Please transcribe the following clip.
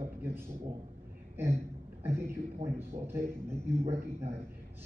Up against the wall. And I think your point is well taken, that you recognize.